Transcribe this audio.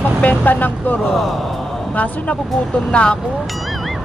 Magbenta ng turon. Kaso nagugutom na ako.